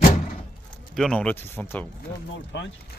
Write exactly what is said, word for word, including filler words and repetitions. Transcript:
Биё, номрои телефонта. нол нол панҷ.